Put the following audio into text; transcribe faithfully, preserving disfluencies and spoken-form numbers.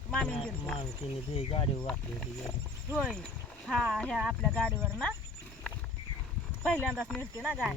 मामीने दिलती. मावशीने ती गाडी वाटली होती गेली. होय, हा, ह्या आपल्या गाडीवर ना पहिल्यांदाच नेलती ना गाय.